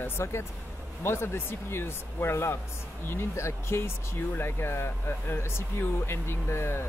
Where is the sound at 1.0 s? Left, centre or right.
Left.